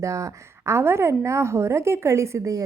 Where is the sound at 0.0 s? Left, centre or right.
Right.